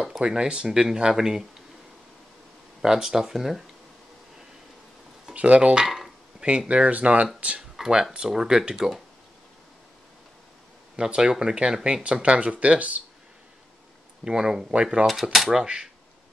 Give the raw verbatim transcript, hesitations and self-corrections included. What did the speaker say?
Quite nice and didn't have any bad stuff in there. So that old paint there is not wet, so we're good to go. That's how you open a can of paint. Sometimes with this, you want to wipe it off with the brush.